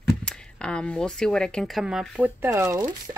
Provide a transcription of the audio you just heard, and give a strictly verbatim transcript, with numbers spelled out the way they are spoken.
Um, we'll see what I can come up with those.